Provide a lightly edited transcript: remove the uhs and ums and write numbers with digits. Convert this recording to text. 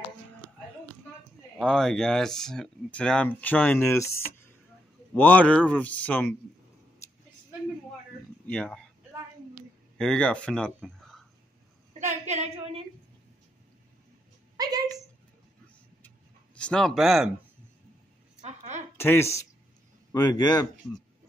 Alright guys, today I'm trying this water with some... It's lemon water. Yeah. Lime water. Here we go for nothing. Can I join in? Hi guys. It's not bad. Uh-huh. Tastes really good.